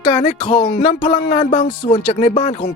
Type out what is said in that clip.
การให้คองนำพลังงานบางส่วนจากในบ้านของ